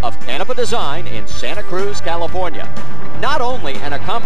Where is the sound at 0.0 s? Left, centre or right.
Left.